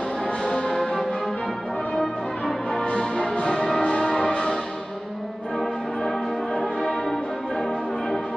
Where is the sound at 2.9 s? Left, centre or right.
Centre.